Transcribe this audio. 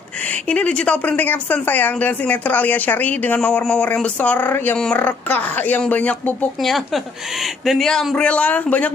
Ini digital printing Epson sayang, dengan signature Alia Syari, dengan mawar-mawar yang besar, yang merekah, yang banyak pupuknya. Dan dia umbrella, banyak.